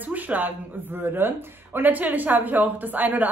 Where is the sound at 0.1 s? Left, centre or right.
Right.